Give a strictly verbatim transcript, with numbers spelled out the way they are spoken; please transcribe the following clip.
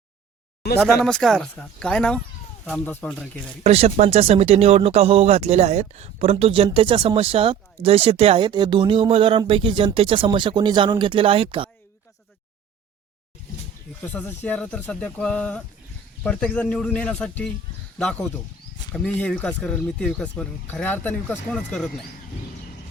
दादा नमस्कार. नमस्कार. काय नाव? रामदास पांडुरंग केदारी. परिषद पंचायत समिती निवडणुका होऊ घातलेल्या आहेत, परंतु जनतेच्या समस्या जैसे ते आहेत. हे दोन्ही उमेदवारांपैकी जनतेच्या समस्या कोणी जाणून घेतलेल्या आहेत का? विकासाचा चेहरा तर सध्या क- प्रत्येकजण निवडून येण्यासाठी दाखवतो का मी हे विकास करेल, मी ते विकास करेल. खऱ्या अर्थाने विकास कोणच करत नाही.